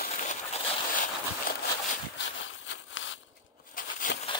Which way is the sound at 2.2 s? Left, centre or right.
Left.